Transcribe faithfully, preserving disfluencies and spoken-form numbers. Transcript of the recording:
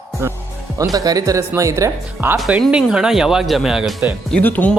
ಅಂತ ಕರೀತಾರೆ ಸ್ನೇಹಿತರೆ. ಆ ಪೆಂಡಿಂಗ್ ಹಣ ಯಾವಾಗ ಜಮೆ ಆಗುತ್ತೆ? ಇದು ತುಂಬ.